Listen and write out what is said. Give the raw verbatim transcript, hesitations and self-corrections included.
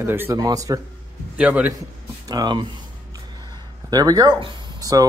There's the monster. Yeah, buddy. Um, there we go. So.